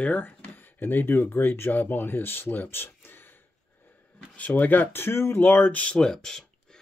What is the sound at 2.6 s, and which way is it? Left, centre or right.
Speech, left.